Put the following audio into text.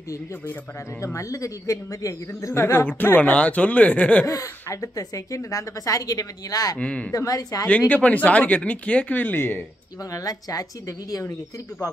எங்க போயிட போறாரு? இல்ல மல்லு கட்டிட்டு நிம்மதியா இருந்துருவாரா? விட்டுருவானா சொல்லு. அடுத்த செகண்ட் நான் அந்த சாரி கேட்டேன் பாத்தீங்களா? இந்த மாதிரி சாரி எங்க பண்ணி சாரி கேட்ட நீ கேட்கவே இல்லையே. இவங்க எல்லாம் சாச்சி இந்த வீடியோ நீங்க திருப்பி.